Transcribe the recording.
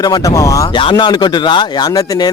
అంట మావా. యాన్న అనుకుంటురా, యాన్నైతే నేను.